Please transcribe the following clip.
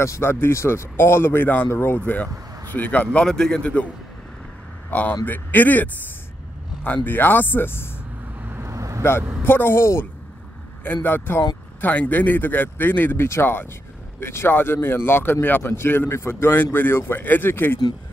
Yes, that diesel is all the way down the road there. So you got a lot of digging to do. The idiots and the asses that put a hole in that tank, they need to be charged. They're charging me and locking me up and jailing me for doing video, for educating.